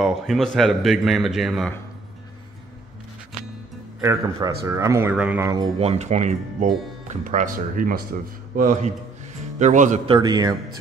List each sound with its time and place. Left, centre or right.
0.0 s a man's voice: centre
4.0 s speech: centre
5.8 s speech: right